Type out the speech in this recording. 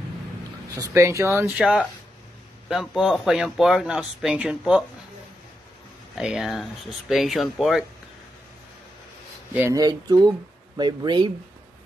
Suspension siya. Yan po, kanyang fork, naka-suspension po. Ayan, suspension fork. Then head tube by Brave.